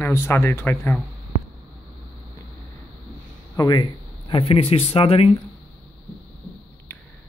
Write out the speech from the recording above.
I will solder it right now. Okay, I finished this soldering.